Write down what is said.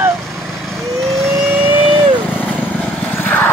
(no speech)